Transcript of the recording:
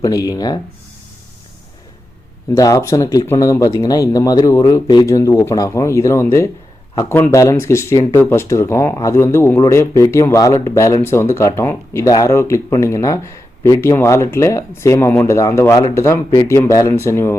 பண்ணிக்கிங்க. இந்த ஆப்ஷனை கிளிக் பண்ணதும் பார்த்தீங்கன்னா இந்த மாதிரி ஒரு பேஜ் வந்து ஓப்பன் ஆகும். இதில் வந்து அக்கௌண்ட் பேலன்ஸ் ஹிஸ்ட்ரின்ட்டு ஃபஸ்ட்டு இருக்கும். அது வந்து உங்களுடைய பேடிஎம் வாலெட் பேலன்ஸை வந்து காட்டும். இதை ஆரோவை கிளிக் பண்ணிங்கன்னா பேடிஎம் வாலெட்டில் சேம் அமௌண்ட்டு தான், அந்த வாலெட்டு தான் பேடிஎம் பேலன்ஸ்.